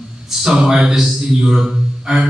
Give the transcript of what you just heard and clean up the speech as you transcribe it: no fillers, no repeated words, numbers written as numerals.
Some artists in Europe are